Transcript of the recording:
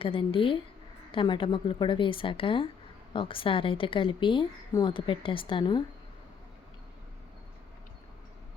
కదండి. టమాటా ముక్కలు కూడా వేసాక ఒకసారి అయితే కలిపి మూత పెట్టేస్తాను.